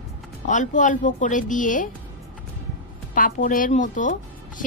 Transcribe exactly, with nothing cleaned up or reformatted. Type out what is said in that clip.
অল্প অল্প করে দিয়ে পাঁপড়ের মতো।